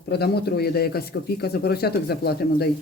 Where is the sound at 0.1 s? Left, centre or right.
Left.